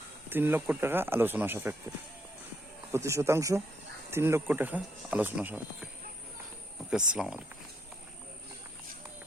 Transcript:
3 লক্ষ টাকা আলোচনা সাপেক্ষে। প্রতি শতাংশ 3 লক্ষ টাকা আলোচনা সাপেক্ষে। ওকে, আসসালামু আলাইকুম।